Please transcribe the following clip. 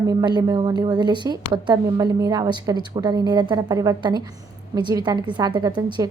మిమ్మల్ని వదిలేసి కొత్త మిమ్మల్ని మీరు ఆవిష్కరించుకుంటారు. ఈ నిరంతర పరివర్తన మీ జీవితానికి సార్థకతను.